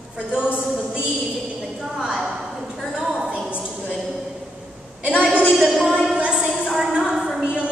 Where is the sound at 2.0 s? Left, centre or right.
Centre.